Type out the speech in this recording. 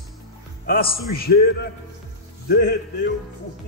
A sujeira derreteu por